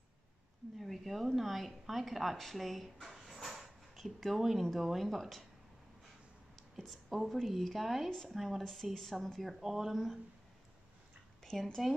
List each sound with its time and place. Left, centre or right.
0.7 s speech: centre
6.8 s speech: centre
8.1 s speech: centre
9.6 s speech: centre
11.4 s speech: centre